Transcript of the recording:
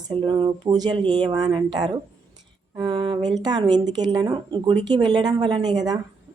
అసలు పూజలు చేయవా అని అంటారు. వెళ్తాను, ఎందుకు వెళ్ళను, గుడికి వెళ్ళడం వల్లనే కదా.